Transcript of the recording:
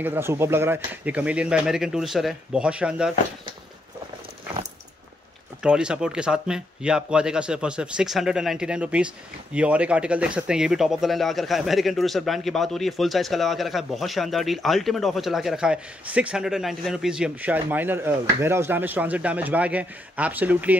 कितना सुपर लग रहा है। ये कमेलियन बाय अमेरिकन टूरिस्टर है, बहुत शानदार ट्रॉली सपोर्ट के साथ में। ये आपको आ जाएगा सिर्फ और सिर्फ 699 रुपीज़। ये और एक आर्टिकल देख सकते हैं, ये भी top of the line लगा के रखा है, American Tourister brand की बात हो रही है, फुल साइज का लगा के रखा है, बहुत शानदार deal, ultimate offer चला के रखा है, 699 रुपीज़। ये शायद minor warehouse damage, transit damage bag है, एब्सोल्युटली।